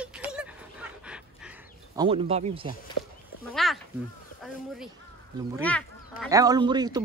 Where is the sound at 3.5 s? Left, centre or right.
Centre.